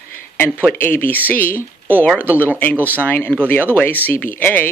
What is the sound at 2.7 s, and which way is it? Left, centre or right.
Speech, right.